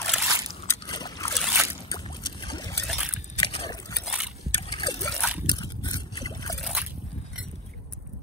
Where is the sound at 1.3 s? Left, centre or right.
Centre.